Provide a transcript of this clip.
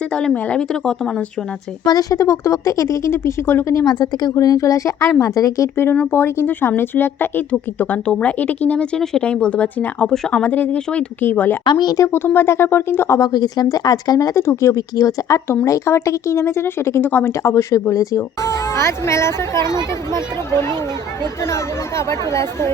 তাহলে মেলার ভিতরে কত মানুষজন আছে। আমাদের সাথে বকতে বকতে এদিকে কিন্তু পিসি গোলুকে নিয়ে মাজার থেকে ঘুরে নিয়ে চলে আসে। আর মাজারে গেট বেরোনোর পরই কিন্তু সামনে ছিল একটা এই ধুকির দোকান। তোমরা এটা কি নামে চেনো সেটা আমি বলতে পারছি না, অবশ্য আমাদের এদিকে সবাই ধুকিই বলে। আমি এটা প্রথমবার দেখার পর কিন্তু অবাক হয়ে গেছিলাম যে আজকাল মেলাতে ধুকিও বিক্রি হচ্ছে। আর তোমরা এই খাবারটাকে কি নামে চেনো সেটা কিন্তু কমেন্টে অবশ্যই বলে যেও। আজ মেলা আসার কারণ হচ্ছে শুধুমাত্র গোলু, ওর জন্য আজ আমাকে আবার চলে আসতে।